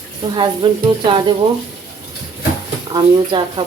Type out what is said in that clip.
তো হাজব্যান্ডকেও চা দেবো, আমিও চা খাবো।